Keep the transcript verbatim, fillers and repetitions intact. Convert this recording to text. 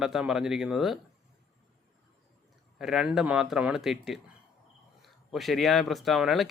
കണ്ടെത്താൻ പറഞ്ഞിരിക്കുന്നത്. രണ്ട് മാത്രമാണ് തെറ്റ്. അപ്പോൾ ശരിയായ പ്രസ്താവനകൾ.